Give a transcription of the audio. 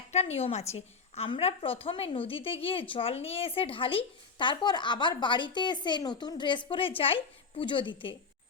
একটা নিয়ম আছে, আমরা প্রথমে নদীতে গিয়ে জল নিয়ে এসে ঢালি, তারপর আবার বাড়িতে এসে নতুন ড্রেস পরে যাই পুজো দিতে।